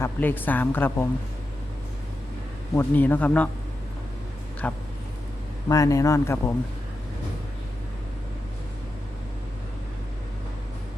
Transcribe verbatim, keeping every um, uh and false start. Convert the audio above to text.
ครับเลขสามครับผม หมวดนี้เนาะครับเนาะ ครับ มาแน่นอนครับผม